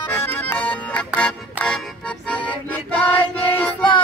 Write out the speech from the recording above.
Дальней.